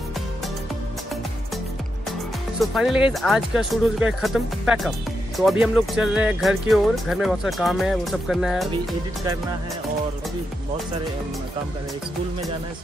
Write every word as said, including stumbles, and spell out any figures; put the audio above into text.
So finally guys आज का shoot हो चुका है ख़त्म, पैकअप। तो अभी हम लोग चल रहे हैं घर की ओर। घर में बहुत सारा काम है, वो सब करना है, अभी एडिट करना है और अभी बहुत सारे काम करना है। एक स्कूल में जाना है।